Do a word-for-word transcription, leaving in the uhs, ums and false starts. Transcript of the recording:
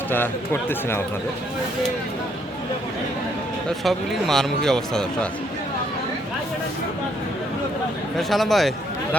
চেষ্টা করতেছিলাম আপনাদের। তো সবগুলি মারমুখী অবস্থা দর্শক আছে। হ্যাঁ, সালাম ভাই।